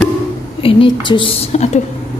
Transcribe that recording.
Ini jus, aduh.